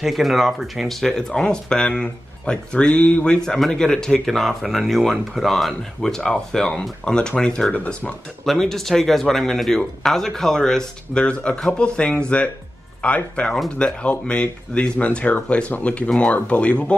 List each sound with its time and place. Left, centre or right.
0.0 s speech: centre; by 8.1 s left
8.5 s speech: centre